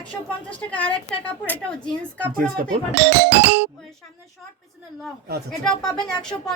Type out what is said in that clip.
150 টাকা। আরেকটা কাপড়, এটাও জিন্স কাপড়ের মধ্যে, সামনে শর্ট পিছনে লং, এটাও পাবেন 150।